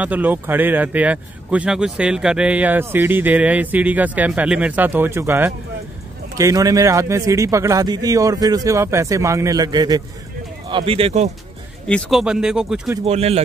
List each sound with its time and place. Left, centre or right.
0.0 s speech: centre; by 11.3 s right
11.9 s speech: centre
13.0 s speech: right